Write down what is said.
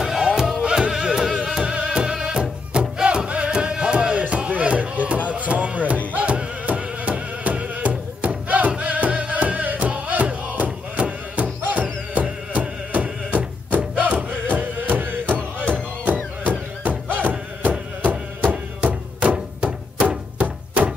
All ages. How about your spirit? Get that song ready.